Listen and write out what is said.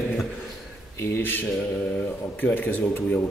És a következő autója.